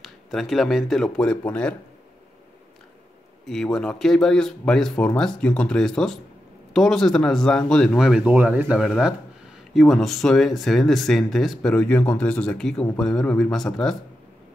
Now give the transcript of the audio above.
Tranquilamente lo puede poner. Y bueno, aquí hay varias formas. Yo encontré estos. Todos están al rango de $9, la verdad. Y bueno, se ven decentes, pero yo encontré estos de aquí. Como pueden ver, me voy a ir más atrás.